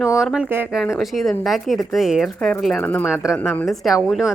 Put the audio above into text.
Normal കേക്കാണ്, പക്ഷേ ഇത് ഉണ്ടാക്കിയെടുത്തത് എയർ ഫ്രയറിലാണെന്ന് മാത്രം. നമ്മൾ സ്റ്റൗവിലും.